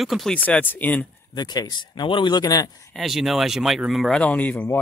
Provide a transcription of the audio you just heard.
Two complete sets in the case. Now, what are we looking at? As you know, as you might remember, I don't even watch.